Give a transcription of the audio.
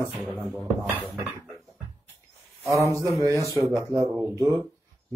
Sonra mən də onu tanıdığımı bildirdim. Aramızda müəyyən söhbətlər oldu.